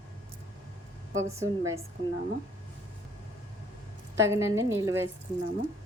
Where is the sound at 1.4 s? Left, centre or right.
Centre.